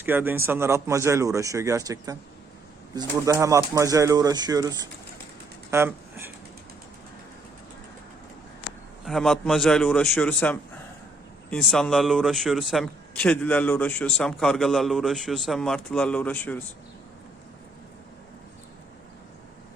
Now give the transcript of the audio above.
Yerde insanlar atmacayla uğraşıyor gerçekten. Biz burada hem atmacayla uğraşıyoruz, hem atmacayla uğraşıyoruz, hem insanlarla uğraşıyoruz, hem kedilerle uğraşıyoruz, hem kargalarla uğraşıyoruz, hem martılarla uğraşıyoruz.